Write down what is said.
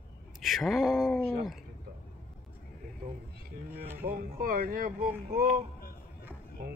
샤. 너무 길면 벙커 아니야, 벙커?